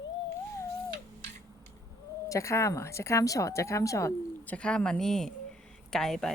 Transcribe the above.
จะข้ามเหรอจะข้ามช็อตจะข้ามช็อตจะข้ามมานี่ ไกลไป